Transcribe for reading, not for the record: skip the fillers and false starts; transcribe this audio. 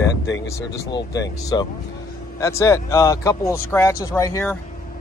Dings, they're just little dings. So that's it. A couple of scratches right here.